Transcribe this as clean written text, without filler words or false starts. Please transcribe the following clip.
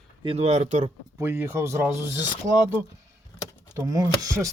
Інвертор поїхав зразу зі складу, тому щось.